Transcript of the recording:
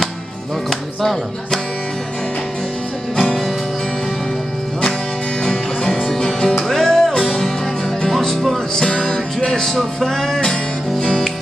Non, quand on parle. Well, once upon a time you dressed so fine.